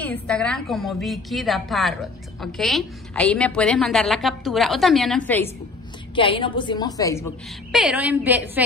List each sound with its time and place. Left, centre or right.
0.0 s a woman's voice: centre
6.1 s a woman's voice: centre
7.7 s a woman's voice: centre